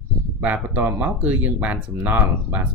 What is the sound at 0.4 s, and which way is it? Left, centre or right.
Speech, right.